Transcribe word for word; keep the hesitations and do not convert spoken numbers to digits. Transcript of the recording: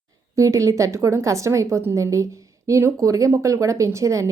వీటిల్ని తట్టుకోవడం కష్టం అయిపోతుందండి. నేను కూరగాయ మొక్కలు కూడా పెంచేదాన్ని.